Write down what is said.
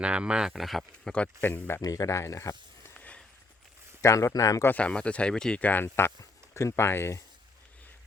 น้ำมากนะครับ มันก็เป็นแบบนี้ก็ได้นะครับ การรดน้ำก็สามารถจะใช้วิธีการตักขึ้นไป